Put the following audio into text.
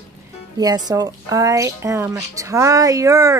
Yeah, so I am tired.